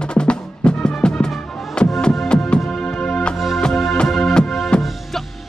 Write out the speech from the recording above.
(no speech)